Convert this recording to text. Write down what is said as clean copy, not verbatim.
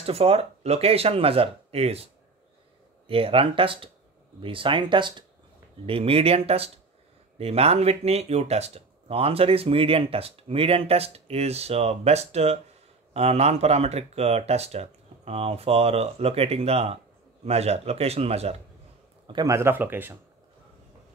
For location measure is A. Run test, B. Sign test, D. Median test, D. Mann-Whitney U test. The answer is median test. Median test is best non-parametric test for locating the measure, location measure. Okay, measure of location.